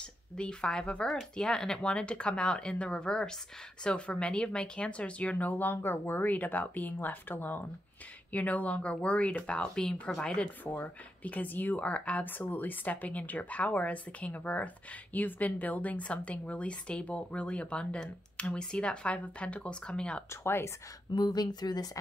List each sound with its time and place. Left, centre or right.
0.4 s speech: left
8.3 s speech: left
10.8 s speech: left